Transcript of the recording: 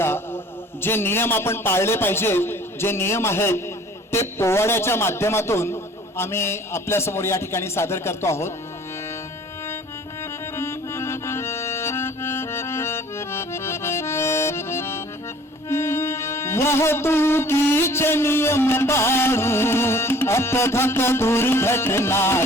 जे नियम आपण पाळले पाहिजेत, जे नियम आहेत ते पोवाड्याच्या माध्यमातून आम्ही आपल्यासमोर या ठिकाणी सादर करतो आहोत. वाहतुकीचे नियम पाळू, अपघात दुर्घटना.